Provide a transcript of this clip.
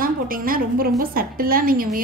போட்டிங்கன்னா ரொம்ப ரொம்ப சட்டிலாக நீங்கள்.